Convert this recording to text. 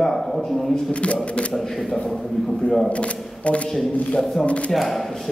Oggi non esiste più la libertà di scelta tra pubblico e privato, oggi c'è l'indicazione chiara che se